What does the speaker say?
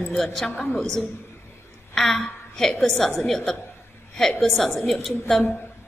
Lượt trong các nội dung: A. Hệ cơ sở dữ liệu tập, hệ cơ sở dữ liệu trung tâm.